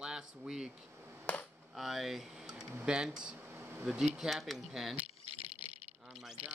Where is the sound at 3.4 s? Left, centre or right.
Right.